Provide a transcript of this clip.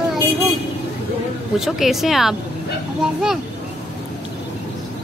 पूछो कैसे हैं आप? कैसे?